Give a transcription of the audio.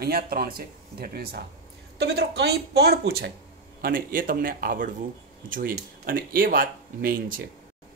અહીંયા ત્રણ છે, that means આ. તો મિત્રો, કંઈ પણ પૂછાય અને એ તમને આવડવું જોઈએ અને એ વાત મેઇન છે.